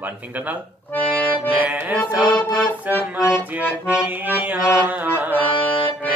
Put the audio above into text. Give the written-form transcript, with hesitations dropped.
ون فنگر نال۔ میں سب سمجھدی آں۔